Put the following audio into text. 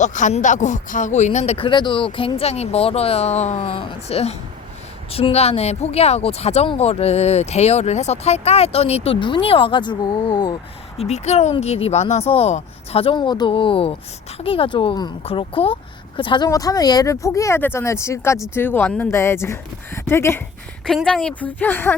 간다고 가고 있는데 그래도 굉장히 멀어요. 중간에 포기하고 자전거를 대여를 해서 탈까 했더니 또 눈이 와가지고 이 미끄러운 길이 많아서 자전거도 타기가 좀 그렇고, 그 자전거 타면 얘를 포기해야 되잖아요. 지금까지 들고 왔는데 지금 되게 굉장히 불편한.